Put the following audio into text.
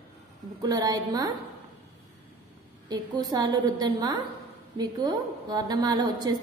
బుక్లో రాయదమా. ఎక్కువ సార్లు రుద్దండిమా, మీకు వర్ణమాల వచ్చేస్తుంది.